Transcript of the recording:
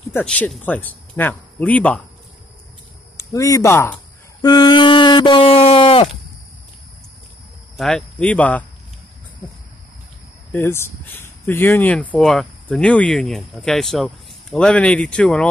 Keep that shit in place. Now, LIBA. LIBA. LIBA! Right? LIBA is the union for the new union. Okay, so 1182 and all.